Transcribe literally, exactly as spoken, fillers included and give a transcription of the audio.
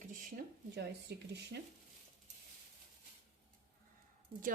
Krishna, Joy Shrikrishna.